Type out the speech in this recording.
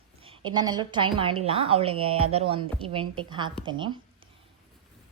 ಇದು ನಾನೆಲ್ಲೂ ಟ್ರೈ ಮಾಡಿಲ್ಲ. ಅವಳಿಗೆ ಯಾವ್ದಾದ್ರು ಒಂದು ಇವೆಂಟಿಗೆ ಹಾಕ್ತೀನಿ.